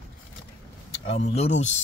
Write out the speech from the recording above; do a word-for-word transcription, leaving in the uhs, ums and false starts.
Um, Little.